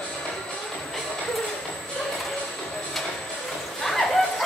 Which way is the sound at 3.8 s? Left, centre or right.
Centre.